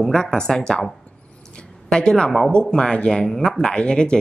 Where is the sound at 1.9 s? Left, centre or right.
Centre.